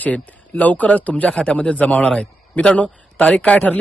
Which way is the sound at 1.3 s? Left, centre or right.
Left.